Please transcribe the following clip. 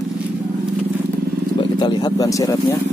Coba kita lihat ban serepnya.